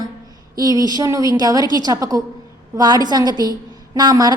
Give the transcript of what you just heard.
ఈ విషయం నువ్వు ఇంకెవరికీ చెప్పకు. వాడి సంగతి నా.